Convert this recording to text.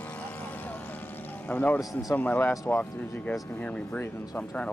I've noticed in some of my last walkthroughs you guys can hear me breathing, so I'm trying to